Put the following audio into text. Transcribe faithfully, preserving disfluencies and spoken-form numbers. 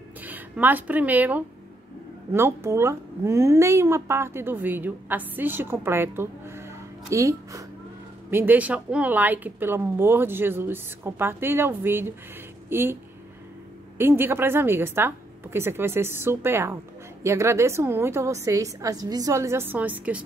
Mas primeiro, não pula nenhuma parte do vídeo, assiste completo e me deixa um like, pelo amor de Jesus, compartilha o vídeo e indica para as amigas, tá? Porque isso aqui vai ser super alto. E agradeço muito a vocês as visualizações que eu